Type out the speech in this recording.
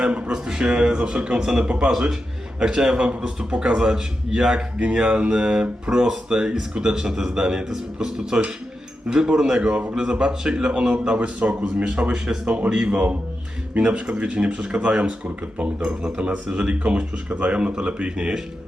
Po prostu się za wszelką cenę poparzyć, a chciałem wam po prostu pokazać, jak genialne, proste i skuteczne to jest danie. To jest po prostu coś wybornego. W ogóle zobaczcie, ile one oddały soku, zmieszały się z tą oliwą. Mi na przykład, wiecie, nie przeszkadzają skórki od pomidorów, natomiast jeżeli komuś przeszkadzają, no to lepiej ich nie jeść.